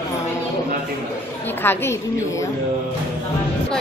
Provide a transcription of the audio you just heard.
이 가게 이름이에요.